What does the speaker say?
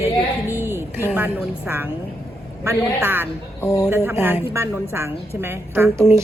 อยู่ที่นี่ที่บ้านโนนสัง บ้านโนนตาล อ๋อ แต่ทำงานที่บ้านโนนสังใช่ไหมคะ ตรงนี้.